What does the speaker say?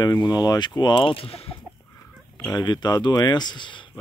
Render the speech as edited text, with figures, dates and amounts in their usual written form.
Imunológico alto para evitar doenças.